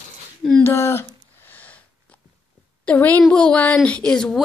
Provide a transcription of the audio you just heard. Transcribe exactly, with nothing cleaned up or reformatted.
The, the rainbow one is